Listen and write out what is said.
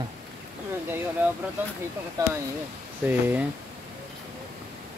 Ya dijo los brotoncitos que estaban ahí. Sí.